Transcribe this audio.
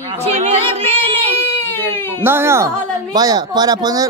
No, no. Vaya, para poner.